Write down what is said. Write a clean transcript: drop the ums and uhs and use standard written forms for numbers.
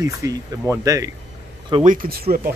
Feet in one day. So we can strip a